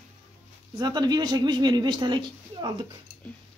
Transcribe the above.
Zaten video çekmişim, 25 TL aldık.